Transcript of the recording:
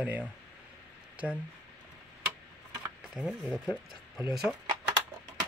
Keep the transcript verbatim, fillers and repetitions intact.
네요. 짠. 그 다음에 이렇게 딱 벌려서.